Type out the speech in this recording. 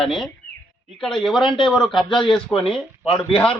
కానీ ఇక్కడ ఎవరంటే ఎవరు కబ్జా చేసుకొని వాడు బీహార్.